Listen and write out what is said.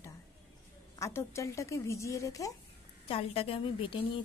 আতপ চালটাকে ভিজিয়ে রেখে চালটাকে আমি বেটে নিয়ে।